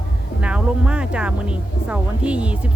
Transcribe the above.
หนาวลงมาจ้ามื้อนี้เสาร์วันที่